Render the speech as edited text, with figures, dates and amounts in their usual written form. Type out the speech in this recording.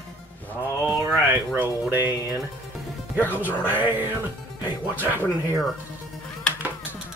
All right, Rodan. Here comes Rodan. Hey, what's happening here?